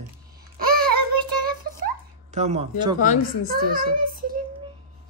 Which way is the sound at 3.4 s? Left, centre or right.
Right.